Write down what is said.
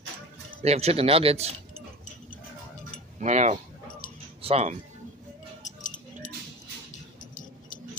They have chicken nuggets. I know. Some.